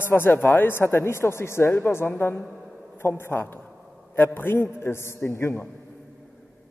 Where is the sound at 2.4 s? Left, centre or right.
Centre.